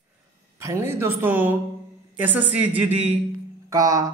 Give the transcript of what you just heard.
Finally दोस्तों, SSC GD का।